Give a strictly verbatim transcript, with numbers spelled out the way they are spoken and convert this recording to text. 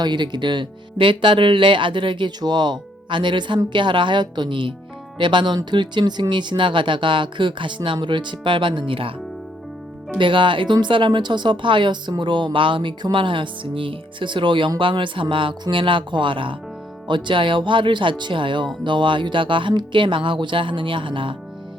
이르기를 내 딸을 내 아들에게 주어 아내를 삼게 하라 하였더니 레바논 들짐승이 지나가다가 그 가시나무를 짓밟았느니라. 내가 에돔 사람을 쳐서 파하였으므로 마음이 교만하였으니 스스로 영광을 삼아 궁에나 거하라. 어찌하여 화를 자취하여 너와 유다가 함께 망하고자 하느냐 하나.